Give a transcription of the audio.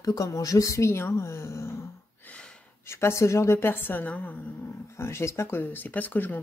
Peu comment je suis, hein. Je suis pas ce genre de personne, hein. Enfin, j'espère que c'est pas ce que je montre.